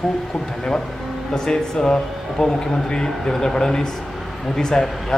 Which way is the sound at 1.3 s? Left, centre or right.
Centre.